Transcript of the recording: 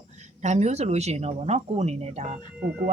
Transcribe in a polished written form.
ဒါမျိုးဆိုလို့ရှိရင်တော့ပေါ့နော်ကိုယ့်အနေနဲ့ဒါဟိုကို။